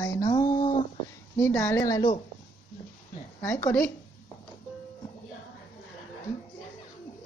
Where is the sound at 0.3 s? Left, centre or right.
Centre.